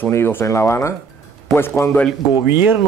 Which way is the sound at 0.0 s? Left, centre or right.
Left.